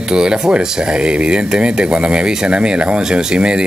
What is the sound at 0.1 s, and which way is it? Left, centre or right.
Speech, centre.